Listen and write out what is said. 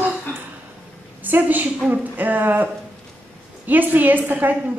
Следующий пункт. Если есть какая-нибудь